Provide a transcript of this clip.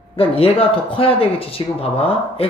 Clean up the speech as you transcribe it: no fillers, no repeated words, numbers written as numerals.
그러니까 얘가 더 커야 되겠지. 지금 봐봐.